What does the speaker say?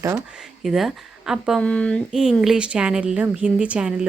കേട്ടോ ഇത്. അപ്പം ഈ ഇംഗ്ലീഷ് ചാനലിലും ഹിന്ദി ചാനലിലും.